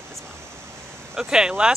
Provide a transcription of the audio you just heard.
as well. Okay, last